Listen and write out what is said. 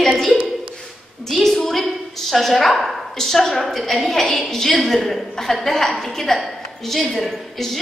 دي صورة شجرة. الشجرة بتبقى ليها إيه؟ جذر، اخدناها قبل كده، جذر.